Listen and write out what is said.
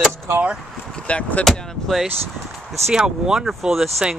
This car, get that clip down in place. You can see how wonderful this thing